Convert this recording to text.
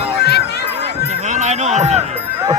จะหาลายนอน